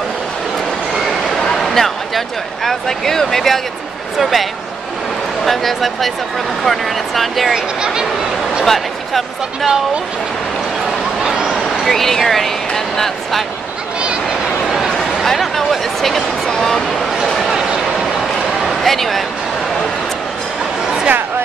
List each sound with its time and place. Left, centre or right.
1.6 s speech: centre
7.5 s speech: centre
8.6 s speech: centre
11.2 s a sound: centre
11.8 s speech: centre
15.0 s chatter: centre
15.7 s a sound: centre
17.4 s a sound: centre
18.8 s speech: centre